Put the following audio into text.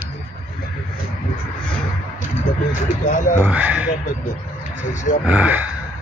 Ой.